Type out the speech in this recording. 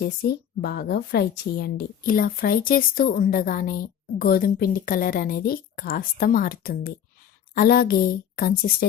చేసి బాగా ఫ్రై చేయండి. ఇలా ఫ్రై చేస్తూ ఉండగానే గోధుమ పిండి కలర్ అనేది కాస్త మారుతుంది. అలాగే కన్సిస్టెన్సీ.